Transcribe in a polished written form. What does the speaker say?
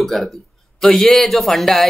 कर दी। तो ये जो फंडा है।